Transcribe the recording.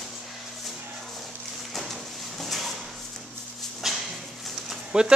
What the?